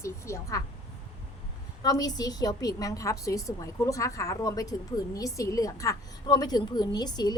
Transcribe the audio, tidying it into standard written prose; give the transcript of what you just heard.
สีเขียวค่ะ เรามีสีเขียวปีกแมงทับสวยๆ คุณลูกค้าขารวมไปถึงผืนนี้สีเหลืองค่ะ รวมไปถึงผืนนี้สีเหลือง